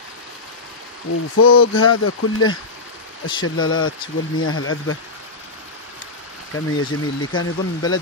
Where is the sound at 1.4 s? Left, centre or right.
Left.